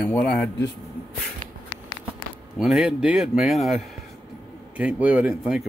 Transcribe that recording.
And what I just went ahead and did, man, I can't believe I didn't think